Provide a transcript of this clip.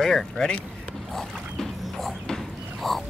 Right here, ready?